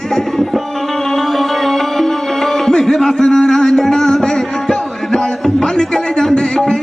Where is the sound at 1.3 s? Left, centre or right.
Centre.